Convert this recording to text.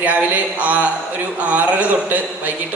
രാവിലെ ഒരു 6:30 തൊട്ട് വൈകിട്ട്.